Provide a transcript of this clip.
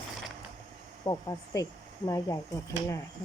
ปกพลาสติกมาใหญ่กว่าขนาด